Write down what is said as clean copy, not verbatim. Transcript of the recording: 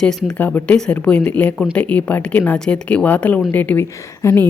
చేసింది కాబట్టి సరిపోయింది, లేకుంటే ఈ పాటికి నా చేతికి వాతలు ఉండేటివి అని.